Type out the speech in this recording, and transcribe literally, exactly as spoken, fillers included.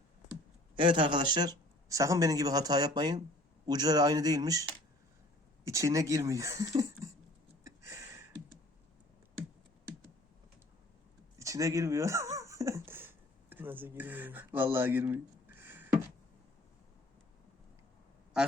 Evet arkadaşlar, sakın benim gibi hata yapmayın. Uçları aynı değilmiş. İçine girmiyor. İçine girmiyor. Nasıl girmiyor? Vallahi girmiyor.